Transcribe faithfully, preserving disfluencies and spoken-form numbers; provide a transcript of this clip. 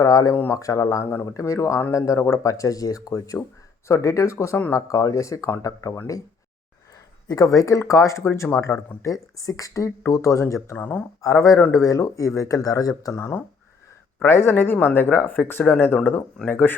రాలేము, మాకు చాలా లాంగ్ అనుకుంటే మీరు ఆన్లైన్ ద్వారా కూడా పర్చేస్ చేసుకోవచ్చు. సో డీటెయిల్స్ కోసం నాకు కాల్ చేసి కాంటాక్ట్ అవ్వండి. ఇక వెహికల్ కాస్ట్ గురించి మాట్లాడుకుంటే sixty two thousand చెప్తున్నాను. అరవై రెండు వేలు ఈ వెహికల్ ధర చెప్తున్నాను. ప్రైస్ అనేది మన దగ్గర ఫిక్స్డ్ అనేది ఉండదు, నెగోషియబుల్.